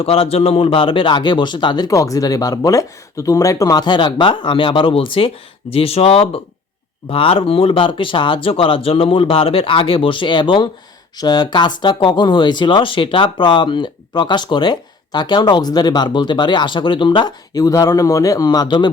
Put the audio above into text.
করার জন্য মূল ভার্বের আগে বসে, তাদেরকে অক্সিলারি ভার্ব বলে। তো তোমরা একটু মাথায় রাখবা, আমি আবারও বলছি, যেসব ভার্ব মূল ভার্বকে সাহায্য করার জন্য মূল ভার্বের আগে বসে এবং কাজটা কখন হয়েছিল সেটা প্রকাশ করে, তাকে আমরা অক্সিলারি ভার্ব বলতে পারি। আশা করি তোমরা এই উদাহরণের মাধ্যমে।